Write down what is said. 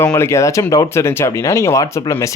உங்களுக்கு ஏதாச்சும் டவுட்ஸ் இருந்துச்சு அப்படின்னா நீங்கள் வாட்ஸ்அப்பில் மெசேஜ்.